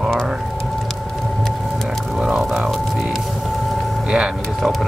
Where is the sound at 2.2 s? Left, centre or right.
Centre.